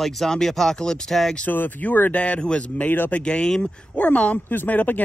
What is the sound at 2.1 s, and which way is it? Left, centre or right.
Speech, left.